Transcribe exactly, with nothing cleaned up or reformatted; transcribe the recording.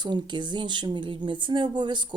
Стосунки з іншими людьми. Це не обов'язково.